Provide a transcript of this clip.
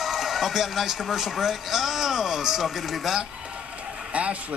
Hope you had a nice commercial break. Oh, so good to be back. Ashley.